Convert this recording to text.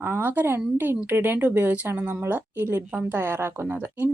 ആകെ രണ്ട് ഇൻഗ്രീഡിയൻറ്റ് ഉപയോഗിച്ചാണ് നമ്മൾ ഈ ലിപ് ബാം തയ്യാറാക്കുന്നത്. ഇനി.